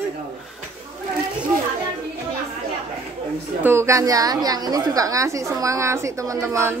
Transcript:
Tuh kan ya, yang ini juga ngasih, semua ngasih teman-teman.